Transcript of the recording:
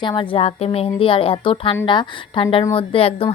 আমার যাকে মেহেন্দি। আর এত ঠান্ডা, ঠান্ডার মধ্যে একদম।